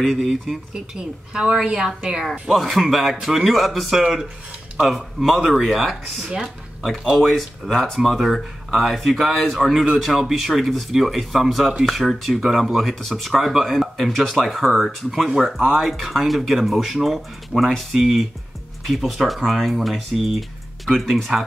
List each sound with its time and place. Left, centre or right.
0.0 s speech: centre
1.3 s a woman's voice: centre
2.4 s speech: centre
6.2 s a woman's voice: centre
7.2 s speech: centre